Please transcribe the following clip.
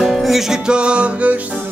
As guitarras.